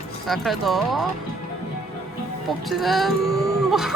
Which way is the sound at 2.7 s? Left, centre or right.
Centre.